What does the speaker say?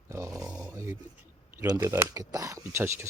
이런 데다 이렇게 딱 밀착시켜서.